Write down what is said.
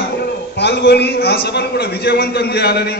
పాల్గొని ఆ సభను కూడా విజయవంతం చేయాలని.